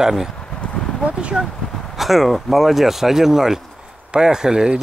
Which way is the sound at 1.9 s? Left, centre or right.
Centre.